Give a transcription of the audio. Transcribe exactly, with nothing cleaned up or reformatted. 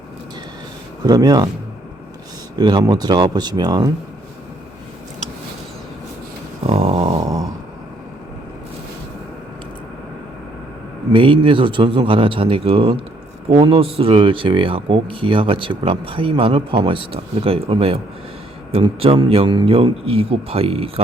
그러면 여기 한번 들어가 보시면 어 mainnet으로 전송 가능한 잔액은 보너스를 제외하고 기하가 채굴한 파이만을 포함하였다. 그러니까 얼마예요? 영 점 영영이구 파이가.